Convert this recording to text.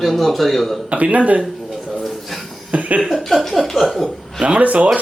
ഒന്ന് സംസാരിക്കാമോ സാർ? പിന്നെന്ത്, നമ്മൾ സോഷ്യൽ.